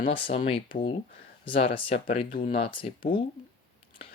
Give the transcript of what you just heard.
На самий пул. Зараз я перейду на цей пул.